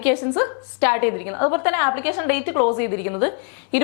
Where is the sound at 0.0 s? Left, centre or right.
Centre.